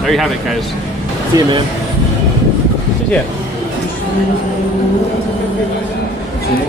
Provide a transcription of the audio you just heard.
There you have it, guys. See you, man. 谢谢。